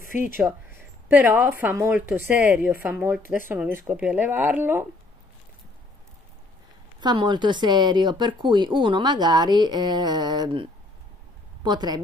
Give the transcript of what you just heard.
Ufficio, però fa molto serio, fa molto, adesso non riesco più a levarlo, fa molto serio, per cui uno magari potrebbe.